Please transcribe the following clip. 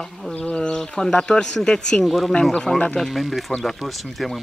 Fondator sunteți singurul membru fondator? Membrii fondatori suntem.